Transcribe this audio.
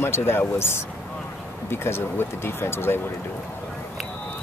Much of that was because of what the defense was able to do?